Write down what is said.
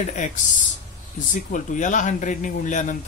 X is equal to, याला 100नी गुणल्यानंतर.